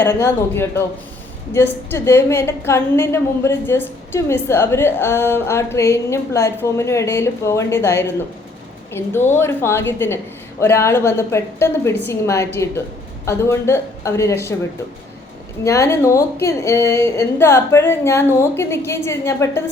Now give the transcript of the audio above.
ഇറങ്ങാൻ നോക്കി കേട്ടോ. ജസ്റ്റ് ദൈവമേ, എന്റെ കണ്ണിന്റെ മുമ്പിൽ ജസ്റ്റ് മിസ്. അവർ ആ ട്രെയിനിനും പ്ലാറ്റ്ഫോമിനും ഇടയിൽ പോകേണ്ടതായിരുന്നു. എന്തോ ഒരു ഭാഗ്യത്തിന് ഒരാൾ വന്ന് പെട്ടെന്ന് പിടിച്ചിങ്ങ് മാറ്റിയിട്ടു. അതുകൊണ്ട് അവർ രക്ഷപ്പെട്ടു. ഞാൻ നോക്കി എന്താ അപ്പോഴും ഞാൻ നോക്കി നിൽക്കുകയും ചെയ്തു. ഞാൻ പെട്ടെന്ന്.